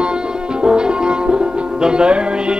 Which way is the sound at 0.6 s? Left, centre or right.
Right.